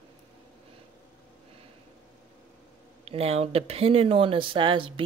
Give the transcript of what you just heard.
Now, depending on the size